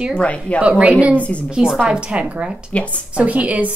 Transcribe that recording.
Right, yeah. But Raymond, he's 5'10", correct? Yes. So he is